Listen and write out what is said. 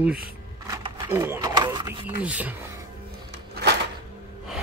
On all of these.